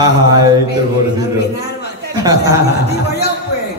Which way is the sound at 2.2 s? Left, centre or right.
Centre.